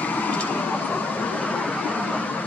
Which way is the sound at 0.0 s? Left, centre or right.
Left.